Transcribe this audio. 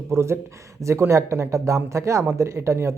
Project যে কোনো একটা না একটা দাম থাকে। আমাদের এটা নিয়ে।